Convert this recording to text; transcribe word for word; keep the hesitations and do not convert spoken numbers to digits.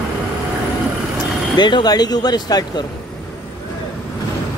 बैठो गाड़ी के ऊपर, स्टार्ट करो।